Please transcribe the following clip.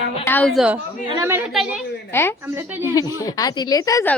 આવજો. હે, હાથી લેતા જાવ.